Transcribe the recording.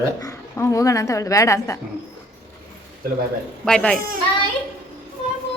ಹಾಂ, ಹೋಗೋಣ ಅಂತ ಹೇಳ್ದೆ, ಬೇಡ ಅಂತ. ಚಲೋ, ಬಾಯ್ ಬಾಯ್. ಬಾಯ್ ಬಾಯ್.